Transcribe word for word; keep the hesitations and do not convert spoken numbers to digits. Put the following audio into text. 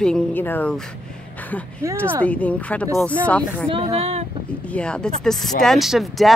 You know, Yeah. just the, the incredible The smell, you suffering. Smell that? Yeah, that's the stench of death.